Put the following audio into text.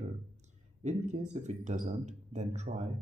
In case if it doesn't, then try.